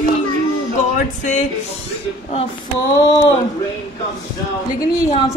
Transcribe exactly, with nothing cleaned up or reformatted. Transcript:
God से अफो। लेकिन ये यहाँ से।